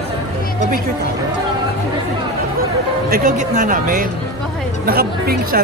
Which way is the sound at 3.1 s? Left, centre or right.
Right.